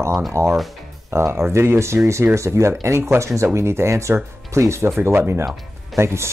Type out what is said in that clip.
On our video series here. So if you have any questions that we need to answer, please feel free to let me know. Thank you so